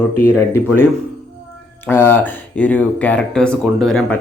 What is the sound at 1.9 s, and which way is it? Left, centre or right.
Speech, centre.